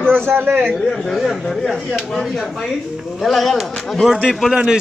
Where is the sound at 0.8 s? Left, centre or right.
Centre.